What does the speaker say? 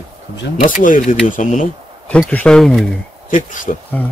Tabii canım. Nasıl ayırt ediyorsun sen bunu? Tek tuşla ayırmıyor diyor. Tek tuşla.